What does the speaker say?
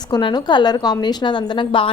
తీసుకున్నాను. Colour combination అదంతా నాకు బాగా.